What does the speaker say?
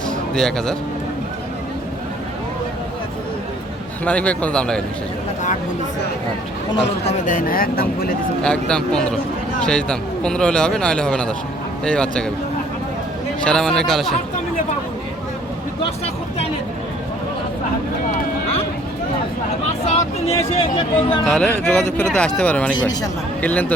2-1 হাজার। মানিক ভাই, কত দাম লাগাইলেন শেষ? 8 বলেছে। 8। 15-র কমে দেয় না, একদম বলে দিছে। একদম 15, শেষ দাম। 15 হলে হবে, না হলে হবে না। দর্শক, এই বাচ্চা গাবি সেরা মানের কালেকশন। তাহলে যোগাযোগ করে তো আসতে পারে মানিক ভাই। ইনশাল্লাহ। কিনলেন তো।